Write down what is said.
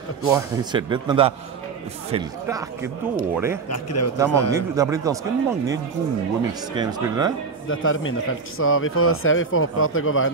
Du har høy selvtillit, men feltet er ikke dårlig. Det er ikke det, vet du. Det er blitt ganske mange gode mixed game-spillere. Dette er et minefelt, så vi får se. Vi får håpe at det går veien.